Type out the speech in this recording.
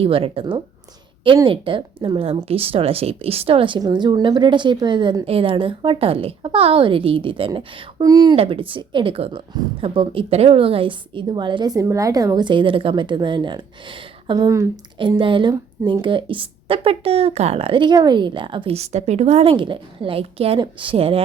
പുരട്ടുന്നു. എന്നിട്ട് നമുക്ക് ഇഷ്ടമുള്ള ഷേപ്പ് എന്ന് വെച്ചാൽ ഉണ്ടംപുരിയുടെ ഷേപ്പ് ഏതാണ്? വട്ടമല്ലേ? അപ്പോൾ ആ ഒരു രീതി തന്നെ ഉണ്ട പിടിച്ച് എടുക്കുന്നു. അപ്പം ഇത്രയേ ഉള്ളൂ ഗൈസ്. ഇത് വളരെ സിമ്പിളായിട്ട് നമുക്ക് ചെയ്തെടുക്കാൻ പറ്റുന്നത് തന്നെയാണ്. അപ്പം എന്തായാലും നിങ്ങൾക്ക് ഇഷ്ടപ്പെട്ട് കാണാതിരിക്കാൻ വഴിയില്ല. അപ്പോൾ ഇഷ്ടപ്പെടുവാണെങ്കിൽ ലൈക്ക് ചെയ്യാനും ഷെയർ ചെയ്യാനും.